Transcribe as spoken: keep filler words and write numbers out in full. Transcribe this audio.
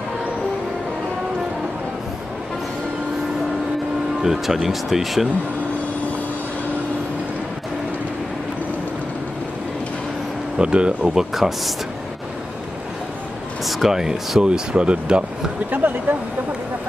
The charging station. Rather overcast sky, so it's rather dark. We come back later. We come back later.